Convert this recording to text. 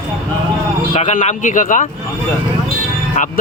কাকার নাম কি কাকা? আবদার।